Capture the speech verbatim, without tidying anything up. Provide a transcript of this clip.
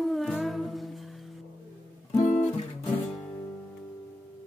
Loud.